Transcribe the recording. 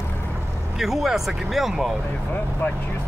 Que rua é essa aqui mesmo, Mauro? Ivan Batista.